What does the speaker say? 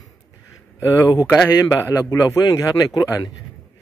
Hukaya hemba alagula vwengi harina Qur'ani.